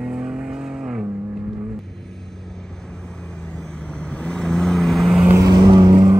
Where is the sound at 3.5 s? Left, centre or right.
Centre.